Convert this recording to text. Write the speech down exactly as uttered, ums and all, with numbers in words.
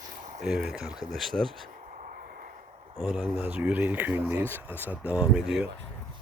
Evet arkadaşlar. Orhangazi Üreli köyündeyiz. Hasat devam ediyor.